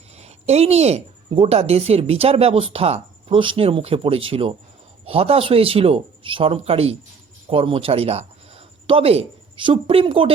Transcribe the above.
এই নিয়ে গোটা দেশের বিচার ব্যবস্থা প্রশ্নের মুখে পড়েছিল, হতাশ হয়েছিল সরকারি কর্মচারীরা। তবে সুপ্রিম কোর্টে।